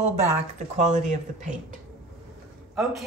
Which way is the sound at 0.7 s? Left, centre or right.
Right.